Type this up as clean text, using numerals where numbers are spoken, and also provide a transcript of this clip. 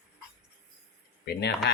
เป็นแนวทาง